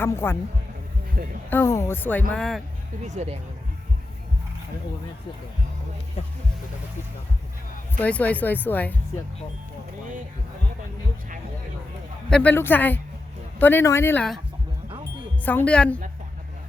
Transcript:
ทำขวัญ โอ้โห สวยมาก ที่พี่เสื้อแดงเลยนะ อันนั้นโอ้แม่เสื้อแดง เป็นธรรมชิตเนาะ สวยสวยสวยสวย เสื้อคอ เป็นลูกชาย ตัวน้อยๆนี่เหรอ 2 เดือน แรดฟอร์ดครับ